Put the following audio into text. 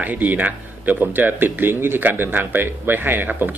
ให้ดีนะ เดี๋ยวผมจะติดลิงก์วิธีการเดินทางไปไว้ให้นะครับผม